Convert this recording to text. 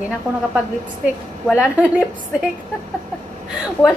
Hindi na ako nakapag-lipstick. Wala nang lipstick. Wala.